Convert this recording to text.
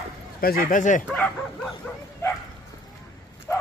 Busy, busy.